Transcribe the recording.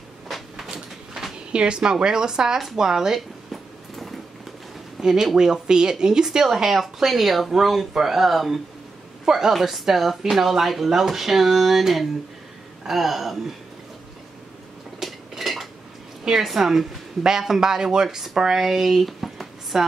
Here's my regular size wallet, and it will fit, and you still have plenty of room for other stuff, you know, like lotion, and here's some Bath and Body Works spray,